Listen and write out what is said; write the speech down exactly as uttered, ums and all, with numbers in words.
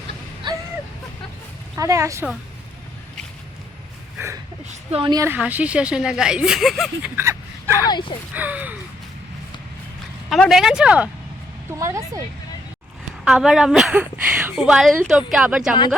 আরে আসো। সোনিয়ার হাসি শেষ হয় না গাইজ। আমার ব্যাগ আনছো? তোমার কাছে। আবার আমরা ওয়াল টপকে আবার জামুগা।